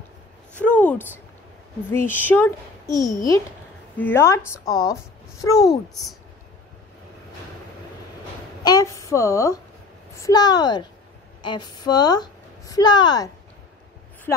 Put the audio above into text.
Fruits. We should eat lots of fruits. F for flower. F for flower.